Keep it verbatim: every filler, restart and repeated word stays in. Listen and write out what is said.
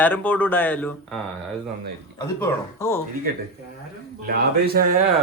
Carrom board കൂടെ ആയാലോ? ആ, അത് നന്നായിരിക്കും. അതിപ്പോ വേണോ? ഓ. ഇരിക്കട്ടെ, ലാവേഷായ.